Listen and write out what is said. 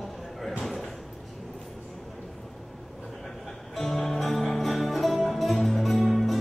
All right.